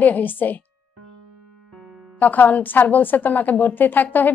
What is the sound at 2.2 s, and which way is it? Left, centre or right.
A woman's voice, left.